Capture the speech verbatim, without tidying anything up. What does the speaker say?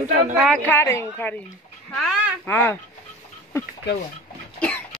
हाँ खा रही हूँ, खा रही हूँ। हाँ हाँ। क्या हुआ?